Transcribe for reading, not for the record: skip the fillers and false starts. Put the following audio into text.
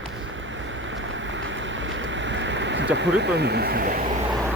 진짜 그랬던 일이 있습니다.